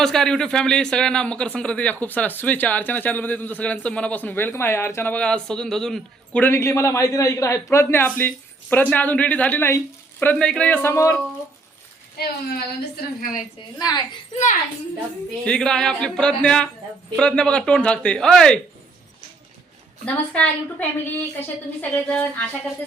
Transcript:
नमस्कार YouTube family, सगळ्यांना मकर संक्रांतीच्या खूप साऱ्या शुभेच्छा. अर्चना चॅनलमध्ये तुमचं सगळ्यांचं मनापासून welcome आहे. अर्चना बघा आज सजून धजून कुठे निघली मला माहिती नाही. इकडे आहे प्रज्ञा आपली. प्रज्ञा अजून रेडी झाली नाही. प्रज्ञा, इकडे ये समोर. ए मम्मी, मला दुसरं घालायचंय. नाही नाही. इकडे आहे आपली प्रज्ञा. प्रज्ञा बघा तोंड झाकते. अय. नमस्कार युट्यूब फॅमिली, कसे तुम्ही सगळेजण? आशा करते.